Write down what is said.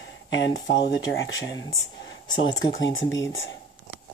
and follow the directions. So let's go clean some beads.